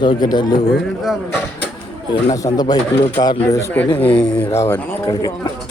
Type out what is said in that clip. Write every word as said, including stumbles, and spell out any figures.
సౌకర్యాలు లేవు. ఏదన్నా సొంత బైకులు, కార్లు వేసుకొని రావాలి ఇక్కడికి.